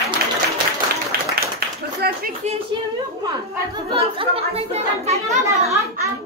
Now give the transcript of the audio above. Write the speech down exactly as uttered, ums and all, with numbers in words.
Nusratbek, sen she'ring yo'qmi?